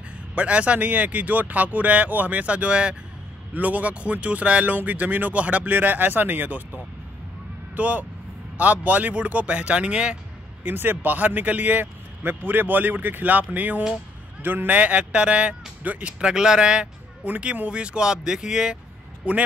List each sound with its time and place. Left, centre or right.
0.3 s speech: centre
10.6 s speech: right